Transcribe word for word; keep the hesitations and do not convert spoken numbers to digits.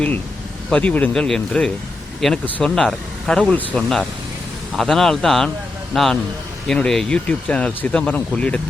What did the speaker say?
பதிவிடுங்கள் என்று எனக்கு சொன்னார், கடவுள் சொன்னார். அதனால்தான் நான் என்னுடைய யூடியூப் சேனல் சிதம்பரம் கொள்ளிடத்தை.